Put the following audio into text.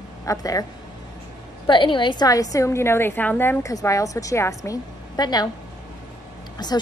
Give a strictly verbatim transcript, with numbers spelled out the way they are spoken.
up there. But anyway, so I assumed, you know, they found them because why else would she ask me? But no. So